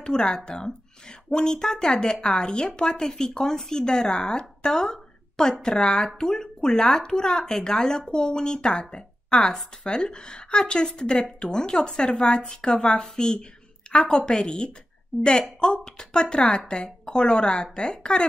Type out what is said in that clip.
Turată, unitatea de arie poate fi considerată pătratul cu latura egală cu o unitate. Astfel, acest dreptunghi, observați că va fi acoperit de 8 pătrate colorate care